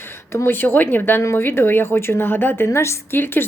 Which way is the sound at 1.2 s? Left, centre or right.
Left.